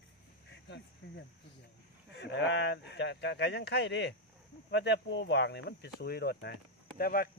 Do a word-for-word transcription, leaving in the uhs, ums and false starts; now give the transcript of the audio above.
แต่ว่าก็ก็ก็ยังไข่ดิ ว่าแต่ปู่บอกนี่มันไปซุยรถนะแต่ว่า